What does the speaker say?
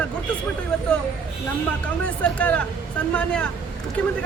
ಗುರುತಿಸ್ಬಿಟ್ಟು ಇವತ್ತು ನಮ್ಮ ಕಾಂಗ್ರೆಸ್ ಸರ್ಕಾರ ಸನ್ಮಾನ್ಯ ಮುಖ್ಯಮಂತ್ರಿ.